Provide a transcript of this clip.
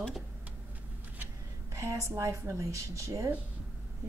Past life relationship.